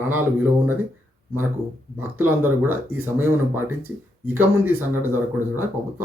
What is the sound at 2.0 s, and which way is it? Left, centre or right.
Speech, centre.